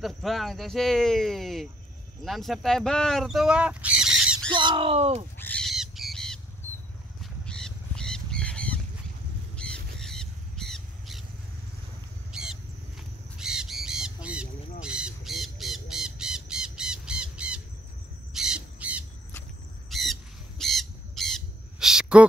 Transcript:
Terbang Jesse. 6 September tuh wah. Go. Go.